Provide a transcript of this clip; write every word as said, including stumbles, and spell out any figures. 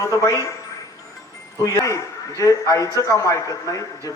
होतं बाई तू ये जे आईचं काम ऐकत नाही जे.